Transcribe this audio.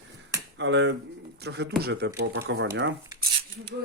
Ale trochę duże te opakowania.